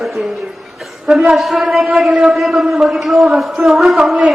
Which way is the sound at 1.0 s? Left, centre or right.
Centre.